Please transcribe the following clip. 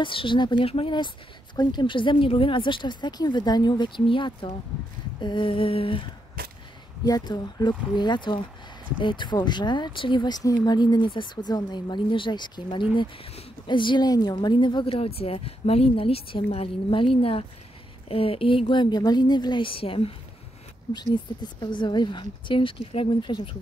Rozszerzona, ponieważ malina jest składnikiem przeze mnie lubionym, a zwłaszcza w takim wydaniu, w jakim ja to lokuję, ja to tworzę, czyli właśnie maliny niezasłodzonej, maliny rześkiej, maliny z zielenią, maliny w ogrodzie, malina, liście malin, malina i jej głębia, maliny w lesie. Muszę niestety spauzować, bo mam ciężki fragment, przepraszam.